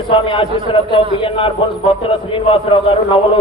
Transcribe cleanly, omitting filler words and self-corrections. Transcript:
స్వామి ఆశీస్సులతో BNR bulls Battula Srinivasarao గారు, నవలూరు.